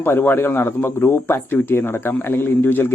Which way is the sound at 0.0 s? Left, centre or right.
Left.